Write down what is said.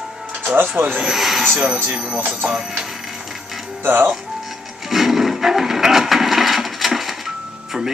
So that's what you see on the TV most of the time. What the hell? For me.